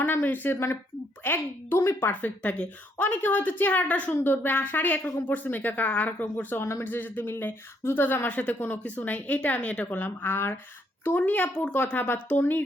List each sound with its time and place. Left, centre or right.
0.0 s a woman's voice: left